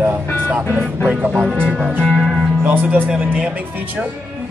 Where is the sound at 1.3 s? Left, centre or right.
Centre.